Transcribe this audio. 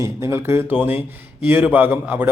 നിങ്ങൾക്ക് തോന്നി ഈ ഒരു ഭാഗം അവിടെ.